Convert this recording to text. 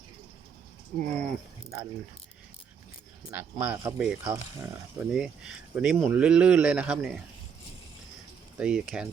ดัน หนักมากครับเบรกเขาตัวนี้หมุนลื่นๆเลยนะครับเนี่ย ตีแขน